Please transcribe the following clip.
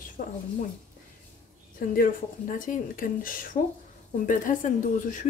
المهم تنديرو فوق منها كنشفو، ومن بعدها تندوزو شوية.